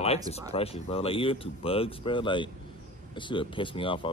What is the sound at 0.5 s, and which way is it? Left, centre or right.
A man's voice, left.